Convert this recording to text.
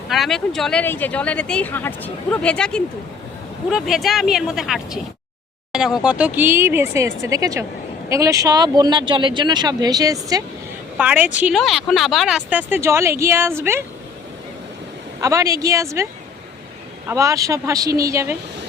আর আমি এখন জলের, এই যে জলের এতেই হাঁটছি, পুরো ভেজা, কিন্তু পুরো ভেজা, আমি এর মধ্যে হাঁটছি। দেখো কত কি ভেসে এসছে, দেখেছো? এগুলো সব বন্যার জলের জন্য সব ভেসে এসছে। পাড়ে ছিল, এখন আবার আস্তে আস্তে জল এগিয়ে আসবে, আবার এগিয়ে আসবে, আবার সব ভাসিয়ে নিয়ে যাবে।